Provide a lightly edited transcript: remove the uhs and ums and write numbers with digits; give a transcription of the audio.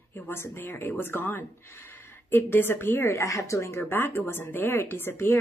It wasn't there. It was gone. It disappeared. I have to linger back. It wasn't there. It disappeared.